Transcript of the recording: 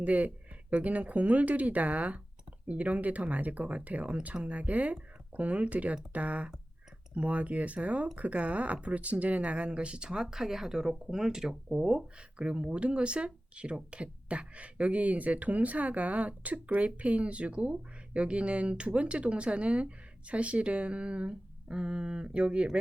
근데 여기는 공을 들이다 이런 게 더 맞을 것 같아요. 엄청나게 공을 들였다. 뭐 하기 위해서요? 그가 앞으로 진전해 나가는 것이 정확하게 하도록 공을 들였고 그리고 모든 것을 기록했다. 여기 이제 동사가 took great pains고 여기는 두 번째 동사는 사실은 여기.